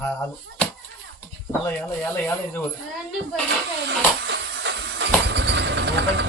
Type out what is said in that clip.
हा, आलं आलंय आलंय आलंय आलंय जवळ. हो, काय?